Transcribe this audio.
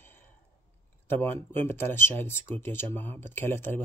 طبعا وين بتطلع الشهادة ال sigorta يا جماعة؟ بتكلف تقريبا.